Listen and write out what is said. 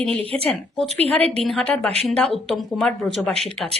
তিনি লিখেছেন, কোচবিহারের দিনহাটার বাসিন্দা উত্তম কুমার ব্রজবাসীর কাছে।